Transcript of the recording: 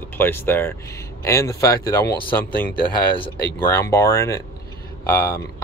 The place there, and the fact that I want something that has a ground bar in it. I